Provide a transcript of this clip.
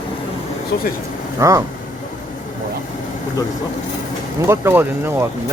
소세지. 아. 뭐야? 본 적 있어? 이것저것 있는 것 같은데.